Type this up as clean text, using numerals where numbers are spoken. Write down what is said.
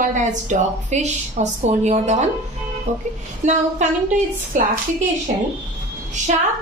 Called as dogfish or Scoliodon. Okay. Now coming to its classification, shark